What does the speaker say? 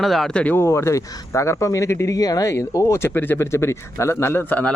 അടുത്തടി, ഓ അടുത്തടി തകർപ്പ മീൻ കിട്ടിയിരിക്കുകയാണ്. ഓ ചെപ്പരി ചെപ്പരി ചെപ്പരി, നല്ല നല്ല നല്ല.